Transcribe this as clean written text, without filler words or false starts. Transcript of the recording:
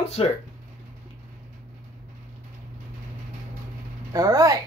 Concert. All right.